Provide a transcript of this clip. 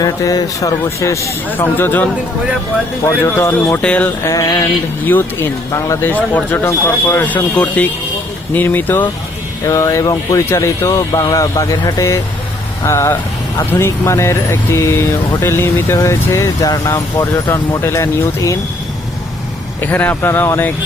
বাগেরহাটে সর্বশেষ সংযোজন পর্যটন motel and youth in Bangladesh পর্যটন কর্পোরেশন কর্তৃক নির্মিত এবং পরিচালিত বাগেরহাটে আধুনিক মানের একটি হোটেল নির্মিত হয়েছে, যার নাম পর্যটন motel and youth in. এখানে আপনারা অনেক